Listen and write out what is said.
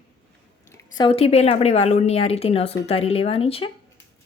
સૌથી પહેલાં આપણે વાલોળની આ રીતે નસ ઉતારી લેવાની છે.